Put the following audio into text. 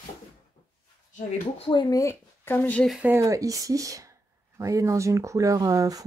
J'avais beaucoup aimé, comme j'ai fait ici, vous voyez, dans une couleur.